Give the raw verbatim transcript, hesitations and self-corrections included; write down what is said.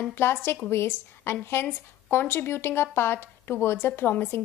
And plastic waste and hence contributing a part towards a promising.